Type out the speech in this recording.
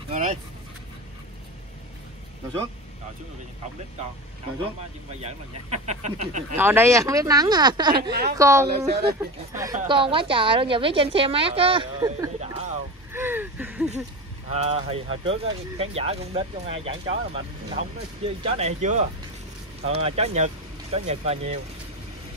Ngồi đây. Ngồi xuống. Ngồi xuống rồi không đít con. Ngồi xuống. Chứ phải giỡn rồi nha. Ngồi đây không biết nắng à. Khôn. Khôn quá trời luôn, giờ biết trên xe mát á. Đã không? À, thì hồi trước á, khán giả cũng đến không ai dẫn chó là mình không có chó này chưa. Thường là chó Nhật là nhiều.